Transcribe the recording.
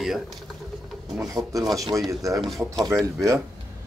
وبنحط لها شوية هاي، وبنحطها بعلبة.